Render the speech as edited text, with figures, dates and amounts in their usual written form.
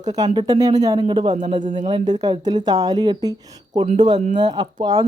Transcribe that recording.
ഒക്കെ കണ്ടിട്ട് തന്നെയാണ് ഞാൻ ഇങ്ങോട്ട് വന്നത്. നിങ്ങൾ എന്റെ കഴുത്തിൽ താലി കെട്ടി കൊണ്ടുവന്ന് അപ്പോൾ ആ.